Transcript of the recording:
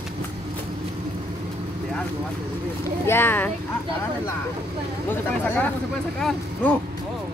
De algo va a servir. Ya. Ah, agárrela. No se puede sacar, no se puede sacar. No. Oh.